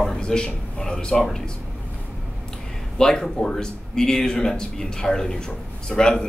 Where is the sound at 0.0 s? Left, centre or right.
Centre.